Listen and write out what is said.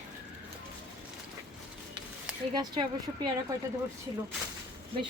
এই গাছটা অবশ্য পেয়ারা কয়টা ধরছিল, বেশ।